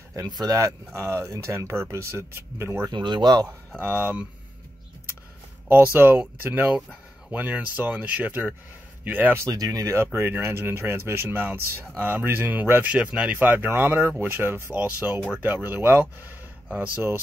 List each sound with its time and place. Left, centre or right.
0.5 s speech: right
2.9 s speech: right
3.8 s speech: right
5.9 s speech: right
9.4 s speech: right
10.1 s speech: right
12.9 s speech: centre